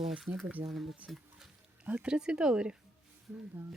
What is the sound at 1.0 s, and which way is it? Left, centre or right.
Speech, right.